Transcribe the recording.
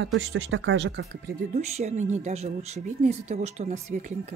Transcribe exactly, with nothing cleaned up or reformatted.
Она точь-в-точь такая же, как и предыдущая. На ней даже лучше видно из-за того, что она светленькая.